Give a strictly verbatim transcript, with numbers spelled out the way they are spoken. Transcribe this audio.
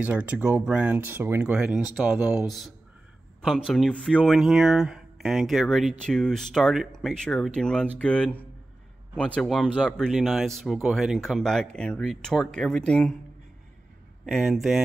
These are To Go brand, so we're gonna go ahead and install those. Pump some new fuel in here and get ready to start it. Make sure everything runs good. Once it warms up really nice, we'll go ahead and come back and retorque everything. And then